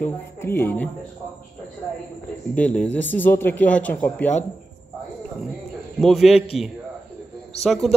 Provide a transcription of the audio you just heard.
Eu criei, né? Beleza, esses outros aqui eu já tinha copiado. Mover aqui. Só que o